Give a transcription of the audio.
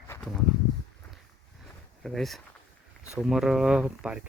तुम्हाला. तर गाईस, समोर पार्किंग.